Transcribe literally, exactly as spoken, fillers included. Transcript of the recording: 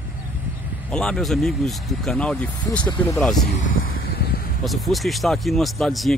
Olá, meus amigos do canal de Fusca pelo Brasil. Nosso Fusca está aqui numa cidadezinha.